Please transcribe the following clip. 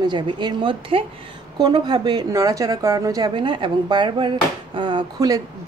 যাবে। এর মধ্যে কোনোভাবে নড়াচড়া করানো যাবে না এবং বারবার খুলে।